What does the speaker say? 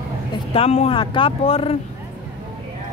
Estamos acá por